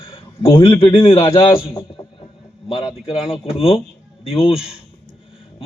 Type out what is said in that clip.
ગોહિલ પેઢીની રાજા છું, મારા દીકરાનો કુળનો દિવસ.